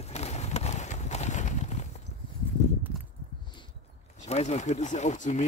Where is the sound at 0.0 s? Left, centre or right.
Left.